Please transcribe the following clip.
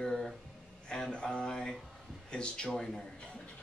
And I his joiner.